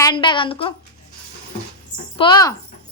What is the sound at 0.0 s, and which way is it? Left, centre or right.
Speech, centre.